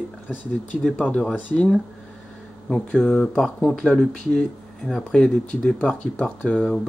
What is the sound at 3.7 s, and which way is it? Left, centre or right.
Speech, centre.